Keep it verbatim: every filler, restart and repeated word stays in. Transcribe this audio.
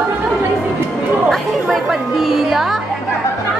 Ay, may pandila.